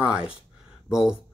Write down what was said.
Christ, both